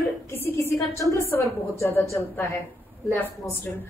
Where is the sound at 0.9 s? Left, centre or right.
Left.